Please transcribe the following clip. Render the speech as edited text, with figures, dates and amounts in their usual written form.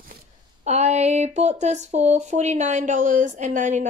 I bought this for $49.99.